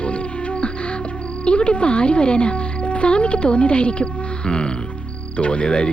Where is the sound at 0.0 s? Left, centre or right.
Left.